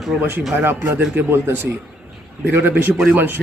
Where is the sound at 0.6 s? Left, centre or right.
Right.